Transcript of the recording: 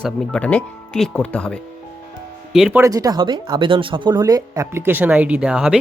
Submit বাটনে click করতে হবে। এরপরে যেটা হবে, আবেদন সফল হলে অ্যাপ্লিকেশন আইডি দেওয়া হবে।